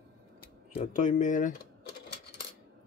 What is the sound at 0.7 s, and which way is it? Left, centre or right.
Speech, left.